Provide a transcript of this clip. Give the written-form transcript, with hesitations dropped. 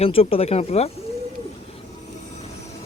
চোখটা দেখেন আপনারা।